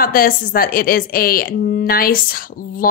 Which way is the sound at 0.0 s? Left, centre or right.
Left.